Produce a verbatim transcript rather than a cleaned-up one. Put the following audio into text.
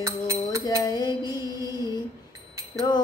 हो जाएगी। रो।